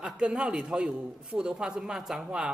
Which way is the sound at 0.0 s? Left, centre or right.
Centre.